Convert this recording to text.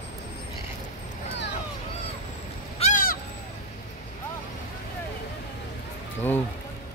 어우.